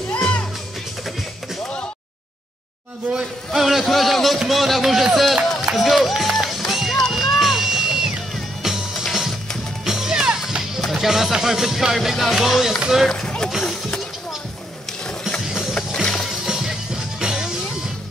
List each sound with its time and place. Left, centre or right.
3.1 s speech: centre
6.7 s music: centre
9.8 s music: centre
10.9 s speech: centre
13.1 s run: centre
13.7 s a sound: centre
15.4 s music: centre
15.9 s music: centre
16.3 s music: centre